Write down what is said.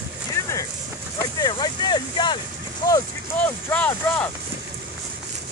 Get in there. Right there, right there. You got it. Get close, get close. Drive, drive.